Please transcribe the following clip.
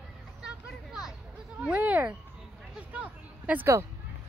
I saw a butterfly. It was orange. Where? Let's go. Let's go.